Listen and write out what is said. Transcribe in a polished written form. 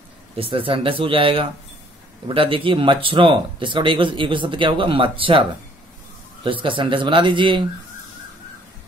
इस तरह सेंटेंस हो जाएगा। तो बेटा देखिए मच्छरों, तो इसका एक शब्द क्या होगा? मच्छर। तो इसका सेंटेंस बना लीजिए।